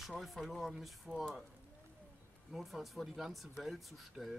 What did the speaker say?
Scheu verloren, mich notfalls vor die ganze Welt zu stellen.